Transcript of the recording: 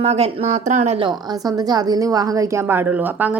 മകൻ മാത്രമാണല്ലോ സ്വന്തം ജാതിയിൽ നിന്ന് വിവാഹം കഴിക്കാൻ പാടുള്ളൂ. അപ്പം അങ്ങനെ.